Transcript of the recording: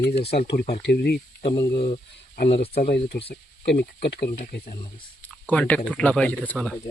जर साल थोडीफार ठेवली तर मग अनारस चालू राहिलं, थोडंसं कमी कट करून टाकायचं अनारस. कॉन्टॅक्ट तुटला पाहिजे त्याचा.